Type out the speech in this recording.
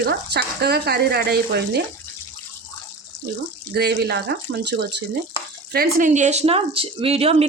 ఇగో చక్కగా curry ready అయిపోయింది. ఇగో gravy లాగా మంచిగా వచ్చింది. ఫ్రెండ్స్, నేను చేసిన వీడియో మీకు.